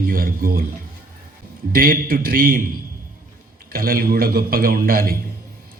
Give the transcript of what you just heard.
Your goal. Dare to dream. కలలు కూడా గొప్పగా ఉండాలి.